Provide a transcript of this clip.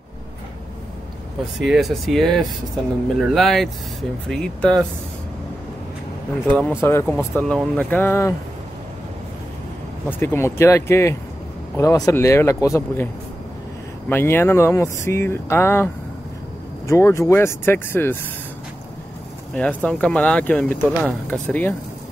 Pues así es, así es. Están las Miller Lites, bien fritas. Mientras vamos a ver cómo está la onda acá. Más que como quiera que ahora va a ser leve la cosa porque mañana nos vamos a ir a George West, Texas. Allá está un camarada que me invitó a la cacería.